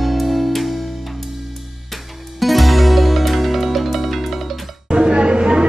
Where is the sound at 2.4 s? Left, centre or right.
Centre.